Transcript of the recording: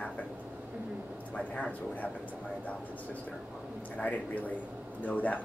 Happen to my parents, what would happen to my adopted sister. And I didn't really know that.